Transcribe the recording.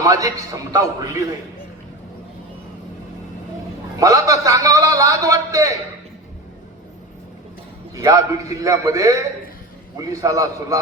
सामाजिक क्षमता उरली नाही. मला तर सांगायला लाज वाटते की या बीड जिल्ह्यामध्ये पोलिसाला सुद्धा.